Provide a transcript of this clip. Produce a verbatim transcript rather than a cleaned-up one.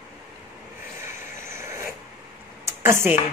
Kasi,